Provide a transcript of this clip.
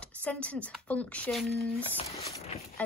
Sentence functions.